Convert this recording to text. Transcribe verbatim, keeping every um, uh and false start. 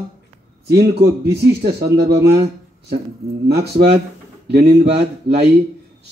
चीनको विशिष्ट सन्दर्भमा मार्क्सवाद लेनिनवादलाई।